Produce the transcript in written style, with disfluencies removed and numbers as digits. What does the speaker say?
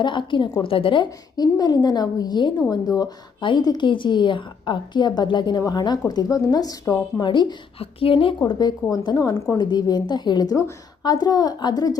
ಅಕ್ಕಿನ ಕೊಡ್ತಾ ಇದ್ದಾರೆ. ಇನ್ಮೇಲಿಂದ ನಾವು ಏನು ಒಂದು 5 ಕೆಜಿ ಅಕ್ಕಿಯ ಬದಲಾಗಿ ನಾವು ಹಣ ಕೊಡ್ತಿದ್ವೋ ಅದನ್ನು ಸ್ಟಾಪ್ ಮಾಡಿ ಅಕ್ಕಿಯನ್ನೇ ಕೊಡಬೇಕು ಅಂತಲೂ ಅಂದ್ಕೊಂಡಿದ್ದೀವಿ ಅಂತ ಹೇಳಿದರು. ಅದರ.